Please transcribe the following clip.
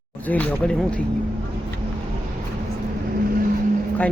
જોઈ લો, ઘડી શું થઈ ગયું. કાંઈ.